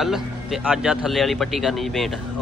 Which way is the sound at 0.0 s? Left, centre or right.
Centre.